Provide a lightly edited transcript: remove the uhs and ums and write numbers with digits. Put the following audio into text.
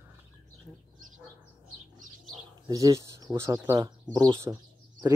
Здесь высота бруса.